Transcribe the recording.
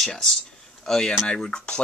Chest. Oh yeah, and I replaced